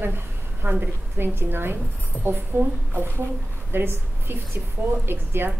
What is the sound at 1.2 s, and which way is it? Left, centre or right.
A woman's voice, right.